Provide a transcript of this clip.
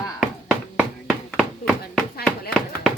ลูกชายเขาแล้วนะ